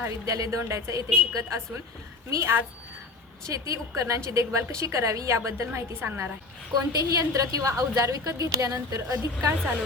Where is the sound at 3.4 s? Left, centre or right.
Right.